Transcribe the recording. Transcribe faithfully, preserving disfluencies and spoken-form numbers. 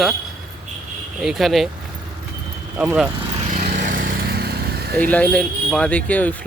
এইখানে আমরা এই লাইনের বাঁদিকে ওই।